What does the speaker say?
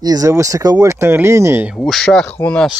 Из-за высоковольтных линий в ушах у нас.